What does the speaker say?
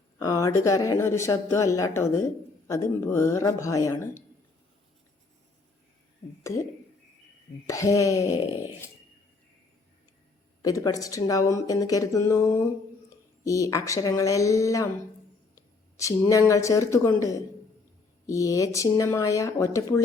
ആട് കരയണ ഒരു ശബ്ദം അല്ല കേട്ടോ അത്, അത് വേറെ ഭായാണ്. ഇത് ഭേ. ഇത് പഠിച്ചിട്ടുണ്ടാവും എന്ന് കരുതുന്നു. ഈ അക്ഷരങ്ങളെല്ലാം ചിഹ്നങ്ങൾ ചേർത്തുകൊണ്ട് ഈ എ ചിഹ്നമായ ഒറ്റപ്പുള്ളി.